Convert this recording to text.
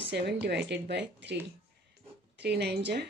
7 divided by 3, 3 9 जा।